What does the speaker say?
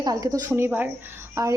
কালকে তো শনিবার, আর।